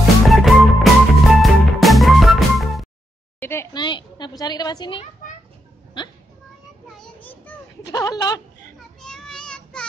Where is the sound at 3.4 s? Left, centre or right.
Centre.